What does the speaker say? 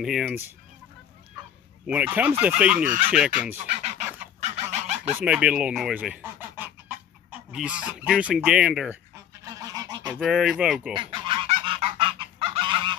Hens. When it comes to feeding your chickens, this may be a little noisy. Goose and gander are very vocal.